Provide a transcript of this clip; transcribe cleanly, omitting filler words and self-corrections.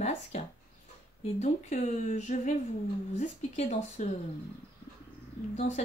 Masque. Et donc je vais vous expliquer dans cette